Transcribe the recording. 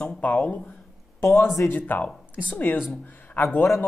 São Paulo pós-edital. Isso mesmo. Agora